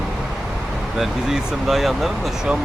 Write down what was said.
Merkeze gitsem daha iyi anlarım da şu an.